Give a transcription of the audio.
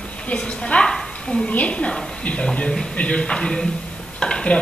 Les estaba hundiendo. Y también ellos quieren.